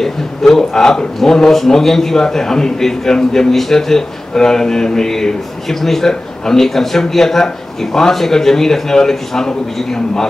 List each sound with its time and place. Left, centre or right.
0.0 s a man's voice: centre